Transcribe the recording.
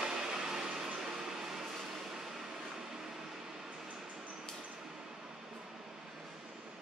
(no speech)